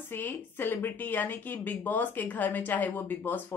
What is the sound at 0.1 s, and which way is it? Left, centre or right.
A woman's voice, left.